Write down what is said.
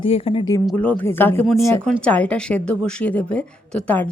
এখানে ডিমগুলো ভেজে কাকিমুনি এখন চালটা সেদ্ধ বসিয়ে দেবে, তো তার।